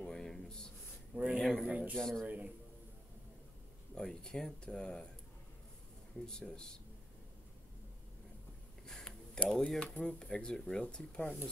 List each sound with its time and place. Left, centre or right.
0.0 s a sound: centre
1.1 s speech: right
2.0 s speech: centre
2.2 s speech: right
3.9 s speech: centre
6.2 s speech: centre
8.8 s a sound: centre
9.5 s speech: centre